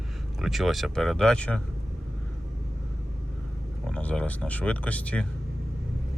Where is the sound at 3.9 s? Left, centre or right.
Centre.